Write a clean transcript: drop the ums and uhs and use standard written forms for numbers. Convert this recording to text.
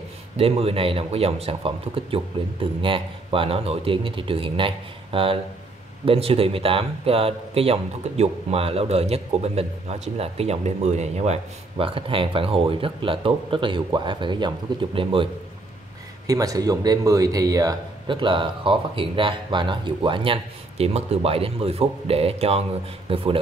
D10 này là một cái dòng sản phẩm thuốc kích dục đến từ Nga và nó nổi tiếng trên thị trường hiện nay. Bên siêu thị 18, cái dòng thuốc kích dục mà lâu đời nhất của bên mình đó chính là cái dòng D10 này nha các bạn. Và khách hàng phản hồi rất là tốt, rất là hiệu quả về cái dòng thuốc kích dục D10. Khi mà sử dụng D10 thì rất là khó phát hiện ra và nó hiệu quả nhanh, chỉ mất từ 7 đến 10 phút để cho người phụ nữ.